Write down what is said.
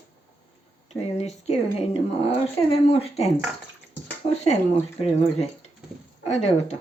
То й листків гей нема, а у себе можеш там. Усе можеш приложити. А де ото?